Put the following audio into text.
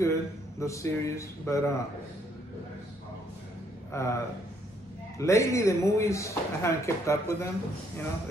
Good, those series, but lately the movies, I haven't kept up with them. You know,